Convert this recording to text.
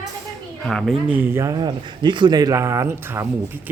หาไม่มียาก นี่คือในร้านขาหมูพี่